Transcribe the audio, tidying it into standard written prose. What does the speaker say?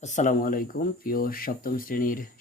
আসসালামু আলাইকুম প্রিয় সপ্তম শ্রেণীর।